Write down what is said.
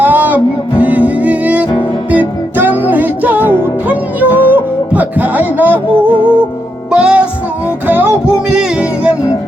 ามผิด ติดจันให้เจ้าทนอยู่ ผ้าขายหน้าหมู บ่สู้เขาผู้มีเงิน